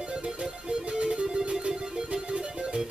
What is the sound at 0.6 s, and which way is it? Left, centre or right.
Music, right.